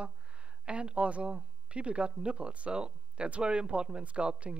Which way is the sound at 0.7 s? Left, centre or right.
Right.